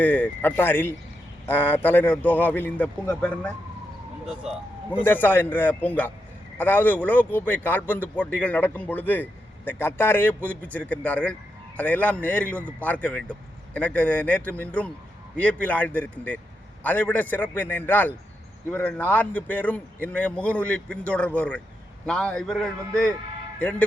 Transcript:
கட்டாரில் தலைநகர் தோஹாவில் இந்த பூங்கா பேர் என்ன? முந்தசா என்ற பூங்கா. அதாவது உலகக்கோப்பை கால்பந்து போட்டிகள் நடக்கும் பொழுது இந்த கத்தாரையே புதுப்பிச்சிருக்கின்றார்கள். அதையெல்லாம் நேரில் வந்து பார்க்க வேண்டும். எனக்கு நேற்றும் இன்றும் வியப்பில் ஆழ்ந்திருக்கின்றேன். அதைவிட சிறப்பு என்ன என்றால், இவர்கள் 4 பேரும் என்னுடைய முகநூலில் பின்தொடர்பவர்கள். இவர்கள் வந்து 2